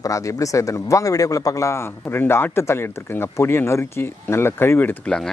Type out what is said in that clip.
அப்புறம் அது எப்படி செய்யுதுன்னு வாங்க வீடியோக்குள்ளே பார்க்கலாம். 2 ஆட்டுத்தலை எடுத்துருக்குங்க. பொடியை நறுக்கி நல்லா கழுவி எடுத்துக்கலாங்க.